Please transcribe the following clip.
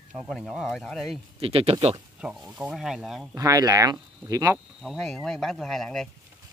Thôi con này nhỏ rồi, thả đi. Trời trời trời trời. Trời, con nó 2 lạng. 2 lạng khỉ móc. Không hay bán tôi 2 lạng đi.